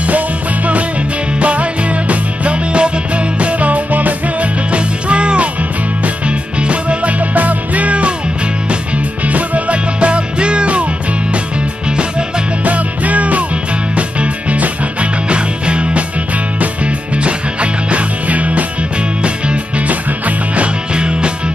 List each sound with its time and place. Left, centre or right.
1.4 s music: right
4.6 s music: right
12.6 s music: right
20.9 s music: right